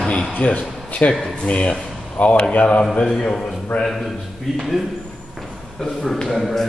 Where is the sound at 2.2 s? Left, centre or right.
Left.